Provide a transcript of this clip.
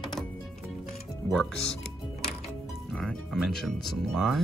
Works. All right, I mentioned some lime.